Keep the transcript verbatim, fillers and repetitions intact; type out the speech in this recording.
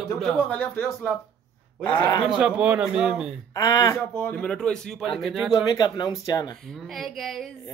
Hebu angalia after your slap. Ah, mimi nishapona mimi. Ah, Ushapona. Nimeletwa I C U pale Kenyatta. Amepigwa makeup na huyu msichana. Hey guys.